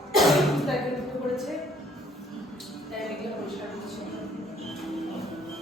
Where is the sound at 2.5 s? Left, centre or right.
Centre.